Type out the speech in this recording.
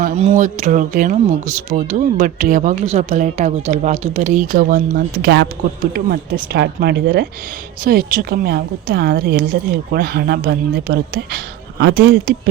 30ರೊಳಗೇನೋ ಮುಗಿಸ್ಬೋದು. But ಯಾವಾಗಲೂ ಸ್ವಲ್ಪ late ಆಗುತ್ತಲ್ವ? ಅದು ಬೇರೆ ಈಗ ಒಂದು ಮಂತ್ ಗ್ಯಾಪ್ ಕೊಟ್ಬಿಟ್ಟು ಮತ್ತೆ ಸ್ಟಾರ್ಟ್ ಮಾಡಿದ್ದಾರೆ. ಸೊ ಹೆಚ್ಚು ಕಮ್ಮಿ ಆಗುತ್ತೆ, ಆದರೆ ಎಲ್ಲರಿಗೂ ಕೂಡ ಹಣ ಬಂದೇ ಬರುತ್ತೆ. ಅದೇ ರೀತಿ.